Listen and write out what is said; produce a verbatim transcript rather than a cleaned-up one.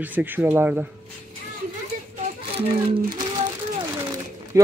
Şuralarda. Hmm.